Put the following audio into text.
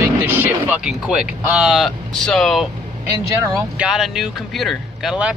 Make this shit fucking quick. So in general, got a new computer, got a laptop.